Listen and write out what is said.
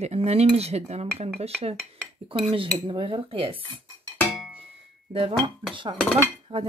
لأنني مجهد، أنا ما كنبغيش يكون مجهد، نبغي غير القياس. دابا ان شاء الله غادي.